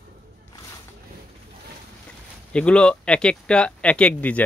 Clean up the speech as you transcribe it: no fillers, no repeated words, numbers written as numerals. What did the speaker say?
এগুলো এক একটা এক এক ডিজাইন।